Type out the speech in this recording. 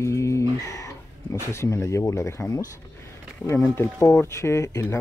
No sé si me la llevo o la dejamos. Obviamente el Porsche, el